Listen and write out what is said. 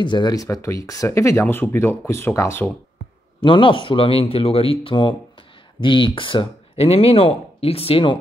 Di z rispetto a x. E vediamo subito questo caso. Non ho solamente il logaritmo di x e nemmeno il seno.